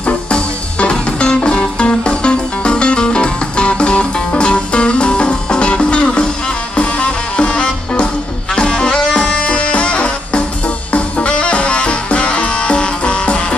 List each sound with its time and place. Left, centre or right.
0.0 s music: left